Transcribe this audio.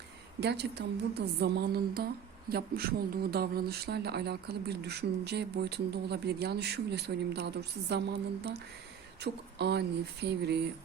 Gerçekten burada zamanında yapmış olduğu davranışlarla alakalı bir düşünce boyutunda olabilir. Yani şöyle söyleyeyim daha doğrusu, zamanında çok ani, fevri,